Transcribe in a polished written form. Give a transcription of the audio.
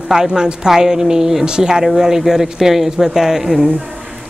5 months prior to me, and she had a really good experience with it, and